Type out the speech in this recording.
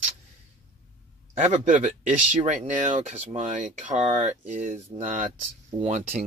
I have a bit of an issue right now because my car is not wanting